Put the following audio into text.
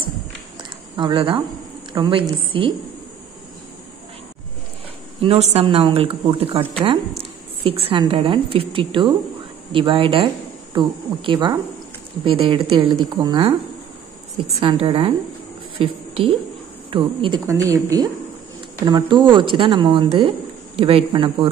அவ்வளோதான், ரொம்ப ஈஸி. இன்னொரு சம் நான் உங்களுக்கு போட்டு காட்டுறேன். 652 divided 2. ஓகேவா? இப்போ இதை எடுத்து எழுதிக்கோங்க. 652. இதுக்கு வந்து எப்படி இப்போ நம்ம 2 வச்சு தான் நம்ம வந்து டிவைட் பண்ண போகிறோம்.